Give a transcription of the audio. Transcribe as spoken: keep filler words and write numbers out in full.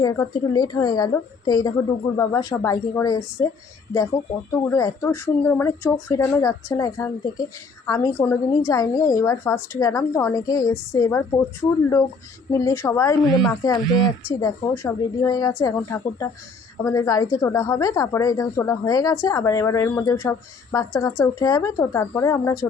Share করতে একটু late হয়ে গেল। তো এই দেখো ডুগুর বাবা সব বাইকে করে এসছে। দেখো কতগুলো, এত সুন্দর, মানে চোখ ফেরানো যাচ্ছে না এখান থেকে। আমি কোনোদিনই যাইনি, এবার ফার্স্ট গেলাম। তো অনেকেই এসছে, এবার প্রচুর লোক মিলে সবাই মিলে মাকে আনতে যাচ্ছি। দেখো সব রেডি হয়ে গেছে, এখন ঠাকুরটা আমাদের গাড়িতে তোলা হবে। তারপরে এটা তোলা হয়ে গেছে, আবার এবার এর মধ্যে সব বাচ্চা কাচ্চা উঠে যাবে। তো তারপরে আমরা।